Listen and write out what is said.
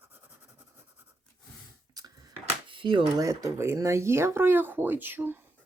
Фіолетовий на євро я хочу.